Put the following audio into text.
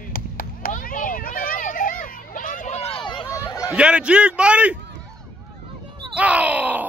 You got a juke, buddy? Oh!